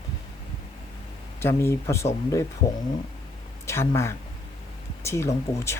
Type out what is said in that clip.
จะมีผสมด้วยผง ชานหมาก ที่หลวงปู่ใช้